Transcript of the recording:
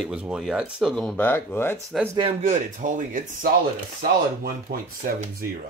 It was one. Yeah, it's still going back. Well, that's damn good. It's holding. It's solid. A solid 1.70.